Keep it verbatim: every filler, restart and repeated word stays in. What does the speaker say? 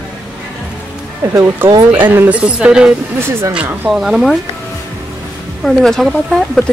If it was gold, and then this, was this fitted. This is a no. Hold on a mark. We're not even gonna talk about that, but the